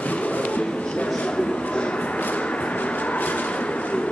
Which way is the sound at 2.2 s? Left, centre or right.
Left.